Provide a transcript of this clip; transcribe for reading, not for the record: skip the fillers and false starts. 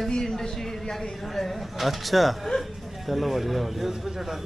Industry area के hero रहे हैं। अच्छा चलो बढ़िया बढ़िया।